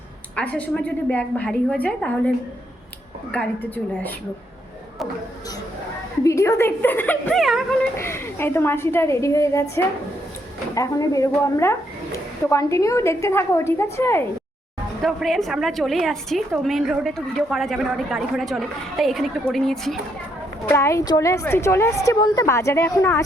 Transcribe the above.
আসার সময় যদি ব্যাগ ভারী হয়ে যায় তাহলে গাড়িতে চলে আসবো। ভিডিও দেখতে দেখতে এখন এই তো মাসিটা রেডি হয়ে গেছে, এখনই বেরোবো আমরা। তো কন্টিনিউ দেখতে থাকো, ঠিক আছে? তো ফ্রেন্ডস, আমরা চলেই আসছি। তো মেন রোডে তো ভিডিও করা যাবে না, অনেক গাড়ি ঘোড়া চলে, তাই এখানে একটু করে নিয়েছি। প্রায় চলে এসেছি, চলে এসেছি বলতে বাজারে এখনও।